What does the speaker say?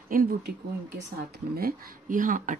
इन बूटी को इनके साथ में मैं यहाँ।